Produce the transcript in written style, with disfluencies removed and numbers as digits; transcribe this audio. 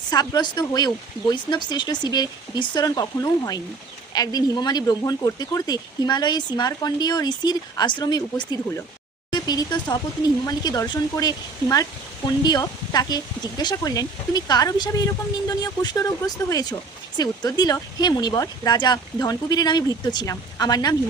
শাপগ্রস্ত হয়েও বৈষ্ণব শ্রেষ্ঠ শিবের বিস্মরণ কখনও হয়নি। একদিন হেমমালী ভ্রমণ করতে করতে হিমালয়ে সীমার্কণ্ডেয় ঋষির আশ্রমে উপস্থিত হল। পীড়িত সপত্নী হিমমালীকে দর্শন করে হিমার্কণ্ডেয় তাকে জিজ্ঞাসা করলেন, তুমি কার অভিশাপে এরকম নিন্দনীয় কুষ্ঠরোগগ্রস্ত হয়েছ? সে উত্তর দিল, হে মুনিবর, রাজা ধনকুবেরের আমি ভৃত্য ছিলাম। আমার নাম।